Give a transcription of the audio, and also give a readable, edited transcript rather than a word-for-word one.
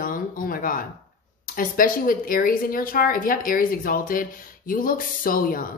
Oh my God. Especially with Aries in your chart. If you have Aries exalted, you look so young.